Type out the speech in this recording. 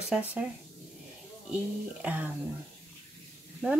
César. Y nada.